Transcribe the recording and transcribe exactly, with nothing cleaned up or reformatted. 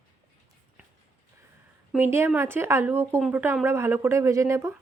Medium আঁচে আলু ও কুমড়োটা আমরা ভালো করে ভেজে নেব।